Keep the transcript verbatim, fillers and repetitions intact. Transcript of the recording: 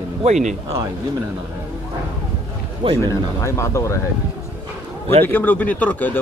ويني؟ هاي اللي من هنا. وين؟ من هنا، هاي مع دوره هذه. وهذه كملوا بني ترك هذا.